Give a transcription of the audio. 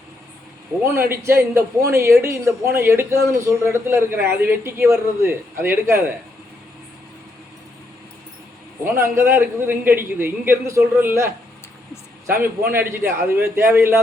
Phone அடித்தா இந்த ஃபோனை எடு, இந்த ஃபோனை எடுக்காதுன்னு சொல்கிற இடத்துல இருக்கிறேன். அது வெட்டிக்கு வர்றது, அதை எடுக்காத. ஃபோன் அங்கே தான் இருக்குது, ரிங் அடிக்குது. இங்கேருந்து சொல்கிறல்ல சாமி ஃபோனை அடிச்சுட்டு அதுவே தேவையில்லாத.